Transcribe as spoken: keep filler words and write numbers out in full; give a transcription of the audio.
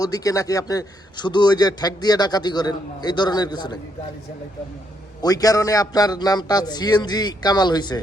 ওদিকে নাকি আপনি শুধু ওই যে ঠেক দিয়ে ডাকাতি করেন, এই ধরনের কিছু নাই? গাড়ি চালাইতাম না। ওই কারণে আপনার নামটা সিএনজি কামাল হয়েছে।